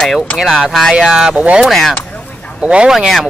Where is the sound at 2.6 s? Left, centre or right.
Right.